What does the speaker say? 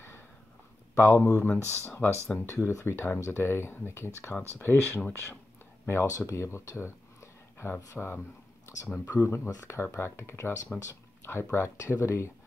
Bowel movements less than 2 to 3 times a day indicates constipation, which may also be able to have some improvement with chiropractic adjustments. Hyperactivity.